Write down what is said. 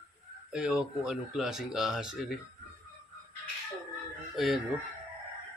Ay, ewan kung anong klaseng ahas iri. Ayan, oh.